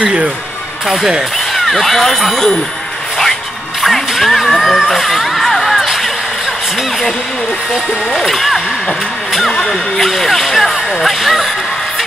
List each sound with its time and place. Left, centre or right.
0.0 s speech: right
0.8 s speech: centre
4.3 s a sound: centre
4.6 s music: centre
8.3 s speech: centre
10.0 s speech: centre